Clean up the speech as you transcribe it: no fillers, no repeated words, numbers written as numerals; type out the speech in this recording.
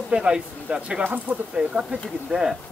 배가 있습니다. 제가 한 포도배 카페직인데.